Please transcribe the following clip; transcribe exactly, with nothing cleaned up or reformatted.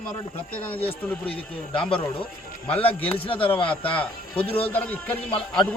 Road ప్రత్యేకంగా చేస్తుండే. ఇప్పుడు ఇది డాంబర్ రోడ్డు. మళ్ళీ గెలిచిన తర్వాత కొద్ది రోజుల తర్వాత ఇక్కడి నుంచి మళ్ళీ అటు.